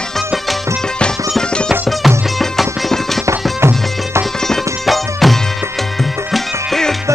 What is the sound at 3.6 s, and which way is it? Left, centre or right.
Music, right.